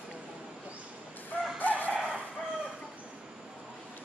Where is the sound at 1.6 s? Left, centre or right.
Left.